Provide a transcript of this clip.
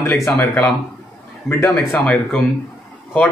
Monthly எக்ஸாமாக இருக்கலாம், mid term எக்ஸாமாக இருக்கும்.